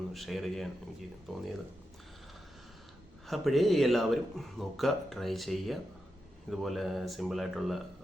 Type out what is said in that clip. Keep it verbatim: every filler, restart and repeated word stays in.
Share ചെയ്യാൻ എനിക്ക് തോന്നിയത്. അപ്പോഴേ എല്ലാവരും നോക്കുക, ട്രൈ ചെയ്യുക. ഇതുപോലെ സിമ്പിളായിട്ടുള്ള.